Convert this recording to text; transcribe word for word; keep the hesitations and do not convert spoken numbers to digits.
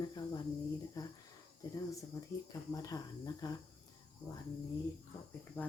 นะคะวันนี้นะคะ จะนั่งสมาธิกรรมฐานนะคะ วันนี้ก็เป็นวัน